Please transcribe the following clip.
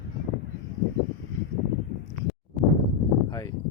Hi.